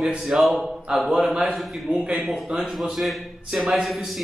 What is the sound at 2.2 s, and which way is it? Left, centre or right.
A man's voice, centre.